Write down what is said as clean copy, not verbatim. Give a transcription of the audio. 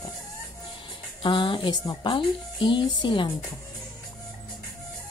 Es nopal y cilantro.